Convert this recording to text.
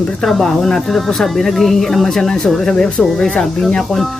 Trabaho natin. Tapos sabi, naghihingi naman siya ng sorry. Sabi, sorry, sabi niya kung